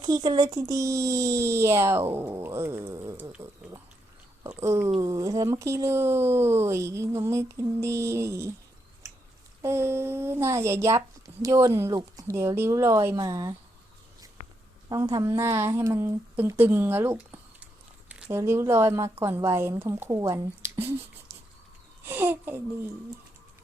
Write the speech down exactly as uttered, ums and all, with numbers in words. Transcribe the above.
คีกันเลยทีเดียว เออ เออสามัคคีเลยกินก็ไม่กินดี เออหน้าอย่ายับย่นลูก เดี๋ยวริ้วรอยมา ต้องทำหน้าให้มันตึงๆอะลูก เดี๋ยวริ้วรอยมาก่อนวัยมันสมควร ให้ดี